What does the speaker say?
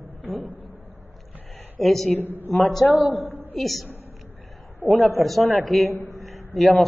Es decir, Machado es una persona que, digamos,